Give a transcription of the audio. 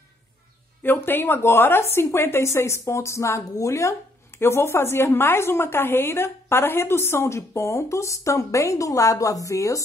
Eu tenho agora 56 pontos na agulha. Eu vou fazer mais uma carreira para redução de pontos, também do lado avesso.